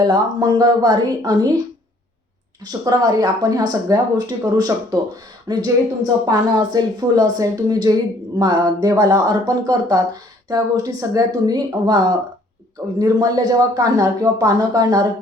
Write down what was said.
मंगळवारी आणि शुक्रवारी आपण ह्या सगळ्या गोष्टी करू शकतो. आणि जेही तुमचं पानं असेल, फुल असेल, तुम्ही जेही देवाला अर्पण करतात त्या गोष्टी सगळ्या तुम्ही निर्माल्य जेव्हा काढणार किंवा पानं काढणार.